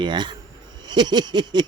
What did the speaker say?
Yan.